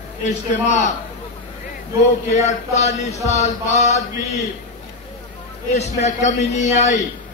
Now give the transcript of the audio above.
इज्तिमा जो कि 48 साल बाद भी इसमें कमी नहीं आई।